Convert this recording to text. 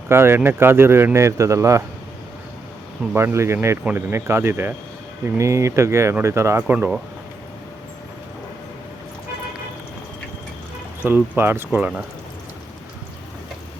ಎಣ್ಣೆ ಕಾದಿರೋ ಎಣ್ಣೆ ಇರ್ತದಲ್ಲ, ಬಾಣಲಿಗೆ ಎಣ್ಣೆ ಇಟ್ಕೊಂಡಿದ್ದೀನಿ, ಕಾದಿದೆ. ಈಗ ನೀಟಾಗಿ ನೋಡಿ ಈ ಥರ ಹಾಕ್ಕೊಂಡು ಸ್ವಲ್ಪ ಆಡಿಸ್ಕೊಳ್ಳೋಣ.